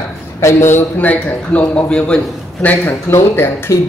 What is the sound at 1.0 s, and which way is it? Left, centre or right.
A man's voice, left.